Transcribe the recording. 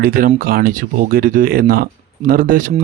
അടിത്തരം കാണിച്ചു പോകരുത് എന്ന നിർദ്ദേശം.